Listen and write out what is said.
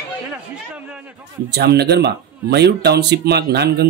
જામનગરમાં મયુર ટાઉનશીપમાં જ્ઞાનગંગા.